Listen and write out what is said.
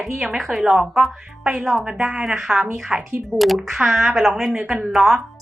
ที่ยังไม่เคยลองก็ไปลองกันได้นะคะ มีขายที่บูธค่ะไปลองเล่นเนื้อกันเนาะ